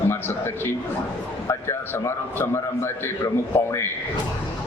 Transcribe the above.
कुमार सप्तर्षी, आजच्या समारोप समारंभाचे प्रमुख पाहुणे.